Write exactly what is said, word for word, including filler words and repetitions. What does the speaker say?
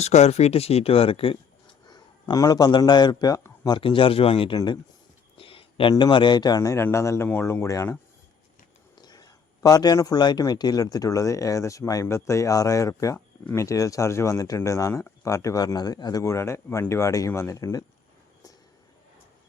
Square feet sheet work നമ്മൾ പന്ത്രണ്ടായിരം റുപ്യ വർക്കിംഗ് ചാർജ് വാങ്ങിയിട്ടുണ്ട്. രണ്ട് മറിയായിട്ടാണ്, രണ്ടാം നിലന്റെ മുകളിലും കൂടിയാണ്. പാർട്ടിയാണ് ഫുള്ളായിട്ട് മെറ്റീരിയൽ എടുത്തിട്ടുള്ളത്. ഏകദേശം അമ്പത്തി ആറായിരം റുപ്യ മെറ്റീരിയൽ ചാർജ് വന്നിട്ടുണ്ട് എന്നാണ് പാർട്ടി പറഞ്ഞത്. അതുകൂടാതെ വണ്ടി വാടകയും വന്നിട്ടുണ്ട്.